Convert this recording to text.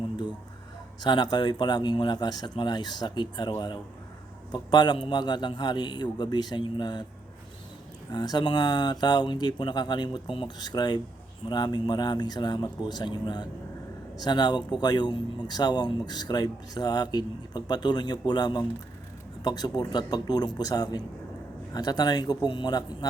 Mundo. Sana kayo ay palaging malakas at malayo sa sakit araw-araw. Pagpalang umaga, tanghali o gabi sa inyong lahat. Sa mga taong hindi po nakakalimot pong mag-subscribe, maraming maraming salamat po sa inyong lahat. Sana wag po kayong magsawang mag-subscribe sa akin. Ipagpatuloy niyo po lamang ang pagsuporta at pagtulong po sa akin. At tatanawin ko pong malaki,